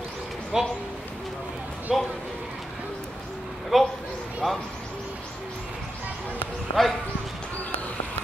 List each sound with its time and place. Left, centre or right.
0.5 s speech: centre
1.9 s speech: centre
3.7 s a sound: centre
6.8 s clip-clop: centre